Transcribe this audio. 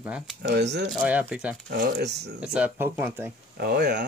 Man. Oh, is it? Oh yeah, big time. Oh, it's a Pokemon thing. Oh yeah.